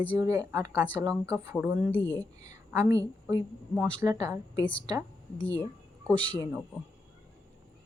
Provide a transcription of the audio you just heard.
জিরে আর কাঁচা লঙ্কা ফোড়ন দিয়ে আমি ওই মশলাটার পেস্টটা দিয়ে কষিয়ে নেব।